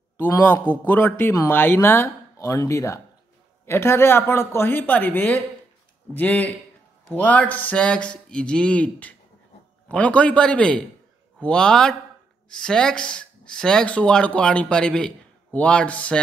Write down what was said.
ତୁମ କୁକୁରଟି ମାଇ ନା ଅଣ୍ଡିରା? ଏଠାରେ ଆପଣ କହିପାରିବେ ଯେ "What sex is it?" କ'ଣ କହିପାରିବେ? What sex, sex ୱାର୍ଡ଼କୁ ଆଣିପାରିବେ। What.